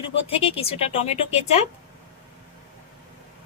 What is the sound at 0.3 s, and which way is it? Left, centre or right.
A woman's voice, centre.